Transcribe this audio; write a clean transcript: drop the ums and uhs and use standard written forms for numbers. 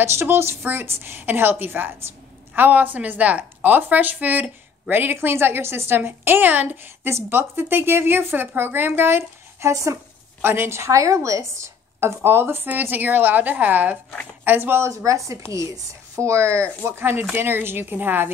Vegetables, fruits, and healthy fats. How awesome is that? All fresh food, ready to cleanse out your system. And this book that they give you for the program guide has an entire list of all the foods that you're allowed to have, as well as recipes for what kind of dinners you can have.